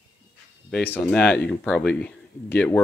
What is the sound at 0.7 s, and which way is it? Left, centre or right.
Speech, centre.